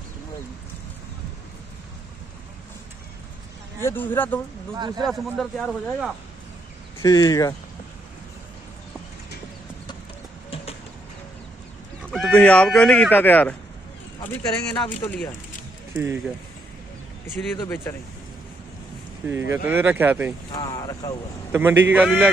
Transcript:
ये दूसरा समुंदर तैयार हो जाएगा। ठीक है। तो तुम आप क्यों नहीं किया तैयार? अभी करेंगे ना, अभी तो लिया। ठीक है। इसीलिए तो बेचा नहीं। ठीक है, तो रखा तुम? हाँ, रखा हुआ। तो मंडी की गल।